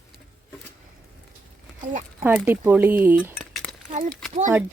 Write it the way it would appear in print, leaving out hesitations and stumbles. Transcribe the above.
അടിപൊളി.